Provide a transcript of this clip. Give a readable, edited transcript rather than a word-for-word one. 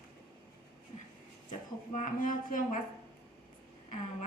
จะพบว่าเมื่อเครื่องวัด